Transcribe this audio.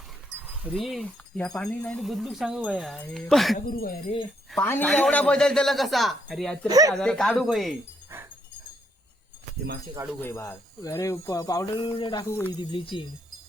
अरे, या पाणी नाही तर बदलूक सांगू बाया, हे काय करू बाया रे? पाणी एवढा बदल त्याला कसा? अरे यात्रा ते काढू बाई, ते मासे काढू बाई बाहेर. अरे, पावडर बिवडर टाकू का ती ब्लिचिंग?